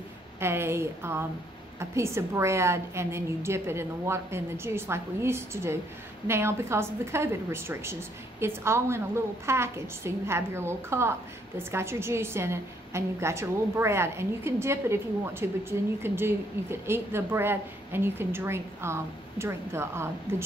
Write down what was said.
a piece of bread and then you dip it in the water, in the juice like we used to do. Now, because of the COVID restrictions, it's all in a little package. So you have your little cup that's got your juice in it, and you've got your little bread, and you can dip it if you want to, but then you can eat the bread and you can drink the